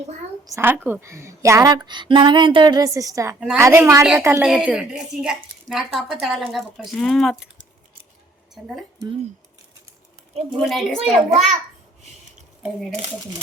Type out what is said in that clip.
ಸಾಕು. ಯಾರ ನನಗ ಇಂಥ ಡ್ರೆಸ್ ಇಷ್ಟ, ಅದೇ ಮಾಡ್ಬೇಕಲ್ಲ. ಡ್ರೆಸ್ ಹಿಂಗ ಮ್ಯಾಗ ಟಾಪ ತಳ ಲಂಗ ಬಕ್ಕಳ. ಮತ್ ಚಂದಲ್ಲ? ಹ್ಮ್. ನಿಮ್ಮ ಡ್ರೆಸ್. ಡ್ರೆಸ್.